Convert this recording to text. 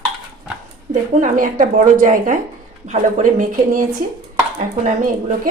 দেখুন, আমি একটা বড় জায়গায় ভালো করে মেখে নিয়েছি। এখন আমি এগুলোকে